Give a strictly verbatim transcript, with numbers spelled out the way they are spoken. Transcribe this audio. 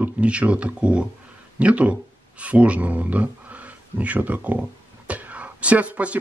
Тут ничего такого нету сложного, да? Ничего такого. Всем спасибо.